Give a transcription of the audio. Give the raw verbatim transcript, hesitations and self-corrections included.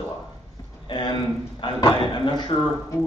And I, I, I'm not sure who.